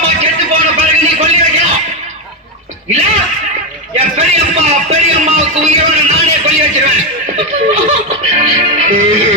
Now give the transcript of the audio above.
செத்து போன பிறகு நீ கொல்லி வைக்கணும். இல்ல என் பெரியப்பா பெரியம்மாவுக்கு உயிரோட நானே கொல்லி வச்சிருவேன்.